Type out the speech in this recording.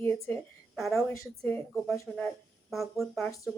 গিয়েছে, তারাও এসেছে গোপাসনার ভাগবত পাঠ।